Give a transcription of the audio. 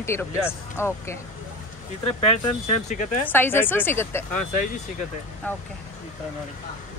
Rupees. Okay. ಈ ಥರ pattern same ಸಿಗುತ್ತೆ. ಸೈಜಸ್ ಸಿಗುತ್ತೆ. ಹಾಂ, ಸೈಜ್ ಸಿಗುತ್ತೆ. ಓಕೆ. ಈ ಥರ ನೋಡಿ.